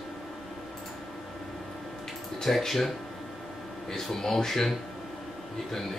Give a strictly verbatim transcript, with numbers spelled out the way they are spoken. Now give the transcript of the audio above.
Detection is for motion. You can